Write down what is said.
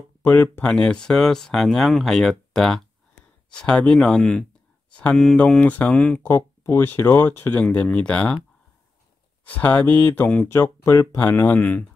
벌판에서 사냥하였다. 사비는 산동성 곡부시로 추정됩니다. 사비 동쪽 벌판은